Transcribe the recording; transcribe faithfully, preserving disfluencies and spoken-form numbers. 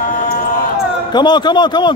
Come on, come on, come on.